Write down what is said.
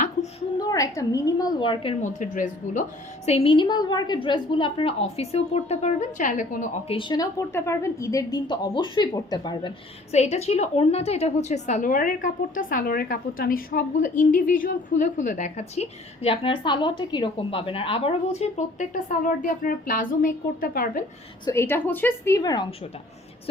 খুব সুন্দর একটা মিনিমাল ওয়ার্কের মধ্যে ড্রেসগুলো। সো এই মিনিমাল ওয়ার্কের ড্রেসগুলো আপনারা অফিসেও পরতে পারবেন, চাইলে কোনো অকেশনেও পরতে পারবেন, ঈদের দিন তো অবশ্যই পরতে পারবেন। সো এটা ছিল ওড়নাটা, এটা হচ্ছে সালোয়ারের কাপড়টা। সালোয়ারের কাপড়টা আমি সবগুলো ইন্ডিভিজুয়াল খুলে খুলে দেখাচ্ছি যে আপনারা সালোয়ারটা কীরকম পাবেন। আর আবারও বলছি, প্রত্যেকটা সালোয়ার দিয়ে আপনারা প্লাজো মেক করতে পারবেন। সো এটা হচ্ছে স্লিভের অংশটা। সো